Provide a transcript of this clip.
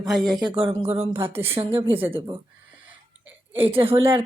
ভাইয়াকে গরম গরম ভাতের সঙ্গে ভেজে দেবো। এইটা হলে আর।